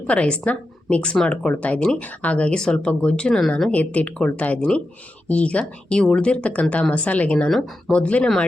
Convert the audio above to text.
ರೈಸ್ನ mix ಮಾಡ್ಕೊಳ್ತಾ ಇದ್ದೀನಿ. ಹಾಗಾಗಿ ಸ್ವಲ್ಪ ಗೊಜ್ಜನ್ನು ನಾನು ಎತ್ತಿಟ್ಕೊಳ್ತಾ ಇದ್ದೀನಿ. ಈಗ ಈ ಉಳಿದಿರ್ತಕ್ಕಂಥ ಮಸಾಲೆಗೆ ನಾನು ಮೊದಲೇ ಮಾಡಿ.